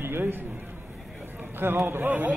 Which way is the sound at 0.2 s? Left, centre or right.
Right.